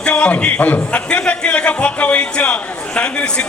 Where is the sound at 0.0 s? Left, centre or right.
Left.